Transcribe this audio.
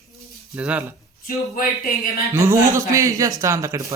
लय झालं. चुप बैठेंगे ना. मग उगाच मी जास्त अंधाकडे.